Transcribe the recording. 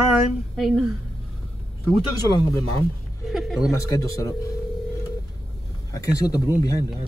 Time. I know. So what took so long, Mom? The way my schedule set up. I can't see what the balloon behind it.